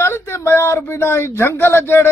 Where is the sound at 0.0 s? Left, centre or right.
Left.